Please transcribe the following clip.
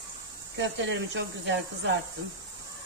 Köftelerimi çok güzel kızarttım.